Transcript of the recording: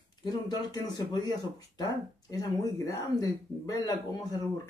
Que era un dolor que no se podía soportar, era muy grande verla cómo se revolcaba.